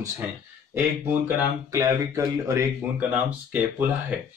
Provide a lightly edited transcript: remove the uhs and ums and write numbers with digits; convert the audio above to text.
हैं। एक बोन का नाम क्लेविकल और एक बोन का नाम स्केपुला है।